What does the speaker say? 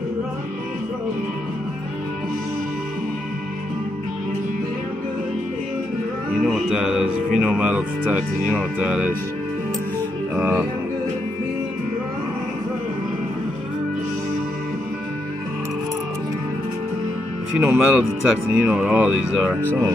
You know what that is. If you know metal detecting, you know what that is. If you know metal detecting, you know what all these are. Some of